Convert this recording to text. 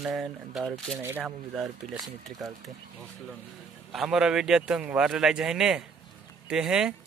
दारू पीना इला हम भी दारू पी ले इतरी करते। हमारा वीडियो तुम वायरल आई जाए ने ते हैं।